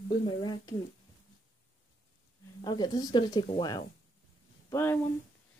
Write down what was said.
With my raccoon. Okay, this is gonna take a while. But I want.